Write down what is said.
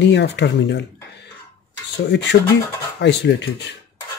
Of terminal, so it should be isolated.